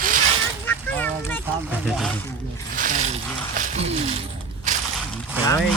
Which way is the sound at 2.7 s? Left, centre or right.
Right.